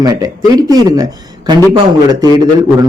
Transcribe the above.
மாட்டேன். தேடிட்டே இருங்க. கண்டிப்பா உங்களோட தேடுதல் ஒரு